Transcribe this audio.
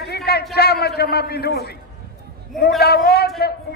Katika Chama cha Mapinduzi muda wote.